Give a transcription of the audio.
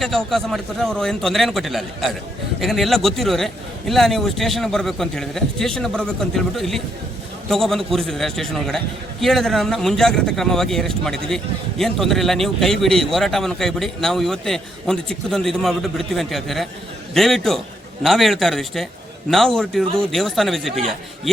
ಅವಕಾಶ ಮಾಡಿಕೊಟ್ರೆ ಅವರು ಏನು ತೊಂದರೆಯನ್ನು ಕೊಟ್ಟಿಲ್ಲ ಅಲ್ಲಿ. ಆದರೆ ಯಾಕಂದರೆ ಎಲ್ಲ ಗೊತ್ತಿರೋರೆ. ಇಲ್ಲ, ನೀವು ಸ್ಟೇಷನ್ಗೆ ಬರಬೇಕು ಅಂತ ಹೇಳಿದರೆ, ಸ್ಟೇಷನ್ಗೆ ಬರಬೇಕು ಅಂತ ಹೇಳ್ಬಿಟ್ಟು ಇಲ್ಲಿ ತೊಗೊಬಂದು ಕೂರಿಸಿದ್ರೆ ಸ್ಟೇಷನ್ ಒಳಗಡೆ. ಕೇಳಿದ್ರೆ ನಮ್ಮನ್ನ ಮುಂಜಾಗ್ರತೆ ಕ್ರಮವಾಗಿ ಅರೆಸ್ಟ್ ಮಾಡಿದ್ದೀವಿ, ಏನು ತೊಂದರೆ ಇಲ್ಲ, ನೀವು ಕೈ ಬಿಡಿ, ಹೋರಾಟವನ್ನು ಕೈ ಬಿಡಿ, ನಾವು ಇವತ್ತೇ ಒಂದು ಚಿಕ್ಕದೊಂದು ಇದು ಮಾಡಿಬಿಟ್ಟು ಬಿಡ್ತೀವಿ ಅಂತ ಹೇಳ್ತಾರೆ. ದಯವಿಟ್ಟು ನಾವೇ ಹೇಳ್ತಾ ಇರೋದು ಇಷ್ಟೇ, ನಾವು ಹೊರಟಿರೋದು ದೇವಸ್ಥಾನ ವಿಸಿಟಿಗೆ.